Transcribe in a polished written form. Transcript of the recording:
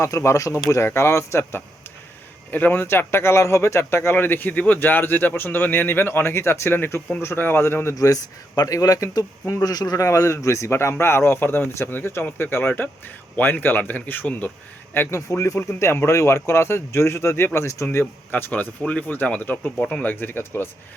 মাত্র 1290 টাকা। কালার আছে চারটা, এটার মধ্যে চারটা কালার হবে, চারটা কালারই দেখিয়ে দিব। যার যেটা পছন্দ হবে নিয়ে নেবেন। অনেকেই চাচ্ছিলেন একটু 1500 টাকা বাজারের মধ্যে ড্রেস, বাট এগুলো কিন্তু 1500-1600 টাকা বাজারের ড্রেসই, বাট আমরা আরও অফার দামে দিচ্ছি আপনাদেরকে। চমৎকার কালার, এটা ওয়াইন কালার, দেখেন কি সুন্দর, একদম ফুললি ফুল কিন্তু এমব্রয়ডারি ওয়ার্ক করা আছে, জরি সুতা দিয়ে প্লাস স্টোন দিয়ে কাজ করা আছে। ফুললি ফুল জামাতে top to bottom luxury কাজ করা আছে।